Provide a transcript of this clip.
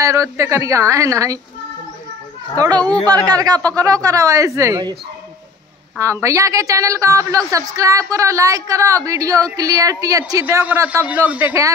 रोते करिया है नहीं, थोड़ा ऊपर करके पकड़ो करो ऐसे। हाँ भैया के चैनल को आप लोग सब्सक्राइब करो, लाइक करो, वीडियो क्लियरिटी अच्छी दो करो, तब लोग देखे।